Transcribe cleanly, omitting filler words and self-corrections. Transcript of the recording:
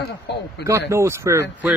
God knows where.